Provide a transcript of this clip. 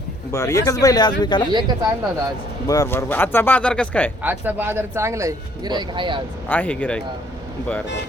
बर, एकच बैल आहे आज विकायला? एकच आणला होता आज. बर बर बर. आजचा बाजार कसं काय? आजचा बाजार चांगला आहे, गिराईक आहे आज. आहे गिराईक. हा. बर बर.